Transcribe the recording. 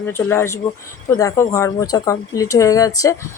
চলে আসবো। তো দেখো ঘর মোছা কমপ্লিট হয়ে গেছে।